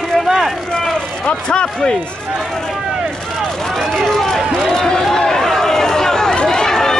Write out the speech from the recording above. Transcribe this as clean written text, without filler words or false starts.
To your left. Up top, please.